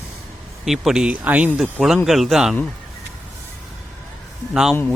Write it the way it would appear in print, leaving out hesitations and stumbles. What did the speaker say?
இப்படி 5 புலன்கள்தான் நாம்.